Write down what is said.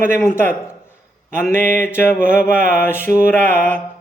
मध्ये म्हणतात, अन्ये च बहवः शूरा.